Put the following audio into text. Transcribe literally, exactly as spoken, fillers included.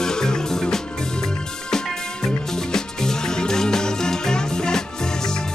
Find another love like this.